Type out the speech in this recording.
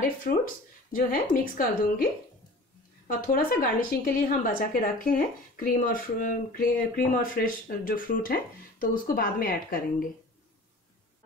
Fruits जो है mix कर दूंगी और थोड़ा सा गार्निशिंग के लिए हम बचा के रखे हैं क्रीम और फ्रेश जो फ्रूट है तो उसको बाद में ऐड करेंगे।